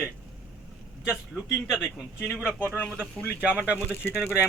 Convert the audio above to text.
Just লুকিংটা দেখুন, চিনিগুড়া কটনের মধ্যে ফুললি জামাটার মধ্যে ছিটানো করে।